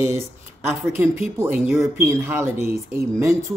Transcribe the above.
Is African People and European Holidays, a Mental